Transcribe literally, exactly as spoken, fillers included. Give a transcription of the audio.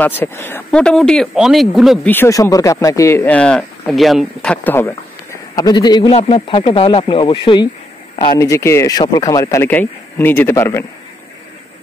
আছে, মোটামুটি অনেকগুলো বিষয় সম্পর্কে আপনাকে জ্ঞান থাকতে হবে। আপনি যদি এগুলো আপনার থাকে তাহলে আপনি অবশ্যই নিজেকে সফল খামারের তালিকায় নিয়ে যেতে পারবেন।